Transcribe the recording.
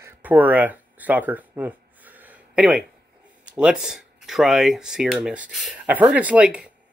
Poor Stalker. Anyway, let's try Sierra Mist. I've heard it's like